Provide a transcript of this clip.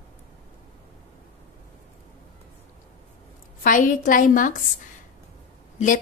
Fiery Climax, Let